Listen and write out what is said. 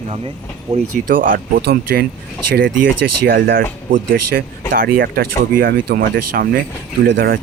নামে পরিচিত। আর প্রথম ট্রেন ছেড়ে দিয়েছে শিয়ালদার উদ্দেশ্যে, তারই একটা ছবি আমি তোমাদের সামনে তুলে ধরার।